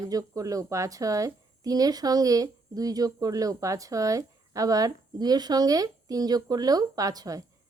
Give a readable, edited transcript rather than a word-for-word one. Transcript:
যোগ করলেও 5 হয়, 3-এর সঙ্গে 2 যোগ করলেও 5 হয়, আবার 2-এর সঙ্গে 3 যোগ করলেও 5 হয়।